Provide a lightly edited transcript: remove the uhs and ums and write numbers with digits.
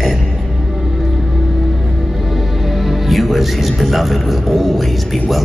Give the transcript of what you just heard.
End. You as his beloved will always be welcome.